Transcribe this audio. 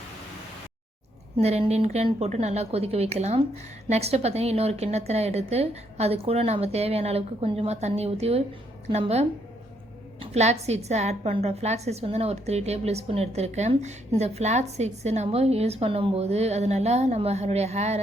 இந்த ரெண்டு இன்க்ரீடியன்ட் போட்டு நல்லா கொதிக்க வைக்கலாம். நெக்ஸ்ட்டு பார்த்தீங்கன்னா இன்னொரு கிண்ணத்தில் எடுத்து அது கூட நம்ம தேவையான அளவுக்கு கொஞ்சமாக தண்ணி ஊற்றி நம்ம ஃப்ளாக்ஸ் சீட்ஸை ஆட் பண்ணுறோம். ஃப்ளாக்ஸ் சீட்ஸ் வந்து நான் ஒரு 3 டேபிள் ஸ்பூன் எடுத்திருக்கேன். இந்த ஃப்ளாக்ஸ் சீட்ஸு நம்ம யூஸ் பண்ணும்போது அது நல்லா நம்மளுடைய ஹேரை